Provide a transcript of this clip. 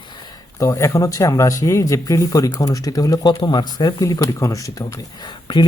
তো এখন হচ্ছে আমরা আসি যে প্রিলি পরীক্ষা অনুষ্ঠিত হলে কত মার্কসের প্রিলি পরীক্ষা অনুষ্ঠিত হবে। প্রিলি।